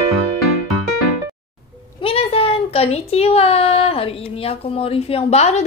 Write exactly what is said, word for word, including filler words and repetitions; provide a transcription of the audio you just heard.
Minasan, konnichiwa. Hari ini aku mau review yang baru.